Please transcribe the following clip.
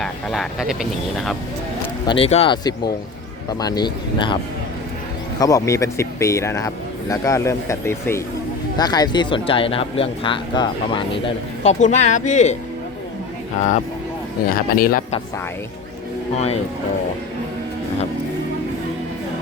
ตลาดก็จะเป็นอย่างนี้นะครับ ตอนนี้ก็ 10 โมงประมาณนี้นะครับ เขาบอกมีเป็น 10 ปีแล้วนะครับ แล้วก็เริ่มแต่ตี 4ถ้าใครที่สนใจนะครับ เรื่องพระก็ประมาณนี้ได้เลย ขอบคุณมากครับพี่ ครับนี่ครับ อันนี้รับตัดสายห้อยคอนะครับ